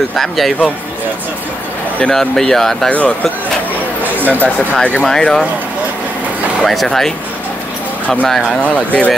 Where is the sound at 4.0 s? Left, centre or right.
Right.